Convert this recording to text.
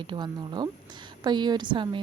വന്നോളും. അപ്പോൾ ഈ ഒരു സമയം.